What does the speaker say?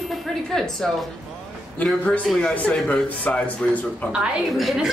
We're pretty good, so. You know, personally, I say both sides lose with pumpkin. I'm gonna